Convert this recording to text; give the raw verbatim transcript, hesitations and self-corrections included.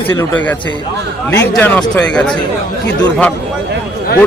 উঠে গেছে, লিগটা নষ্ট হয়ে গেছে, কি দুর্ভাগ্য।